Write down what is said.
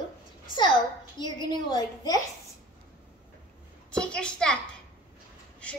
So you're gonna go like this. Take your step.